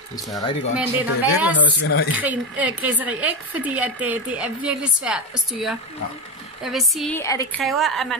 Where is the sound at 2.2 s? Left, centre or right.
Centre.